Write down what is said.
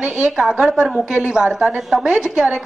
અને એ કાગળ પર મૂકેલી વાર્તાને તમે જ ક્યારેક.